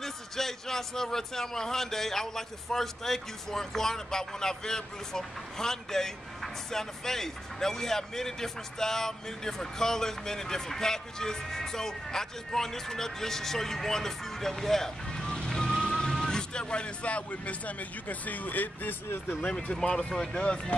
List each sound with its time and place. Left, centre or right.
0.0 s a man's voice: centre; by 18.9 s left
19.0 s speech: left
19.5 s speech: left